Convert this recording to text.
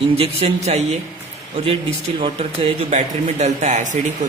Injection चाहिए और ये डिस्टिल वाटर चाहिए जो बैटरी में डलता है, एसिडिक।